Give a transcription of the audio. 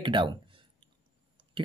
Down. ঠিক।